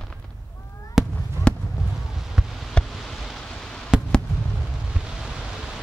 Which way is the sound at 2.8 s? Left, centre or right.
Centre.